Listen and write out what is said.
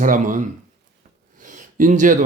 사람은 인재도.